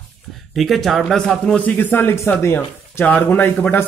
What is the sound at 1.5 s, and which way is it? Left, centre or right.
Speech, left.